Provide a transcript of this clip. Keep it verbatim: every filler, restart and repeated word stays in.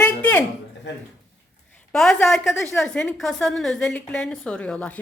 Nurettin. Efendim? Bazı arkadaşlar senin kasanın özelliklerini soruyorlar.